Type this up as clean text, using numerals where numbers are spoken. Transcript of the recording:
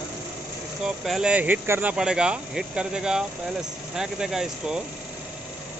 इसको पहले हीट करना पड़ेगा, हीट कर देगा, पहले सेंक देगा इसको।